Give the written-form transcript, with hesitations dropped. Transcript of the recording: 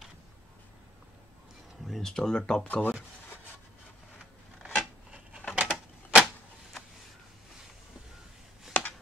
Install the top cover.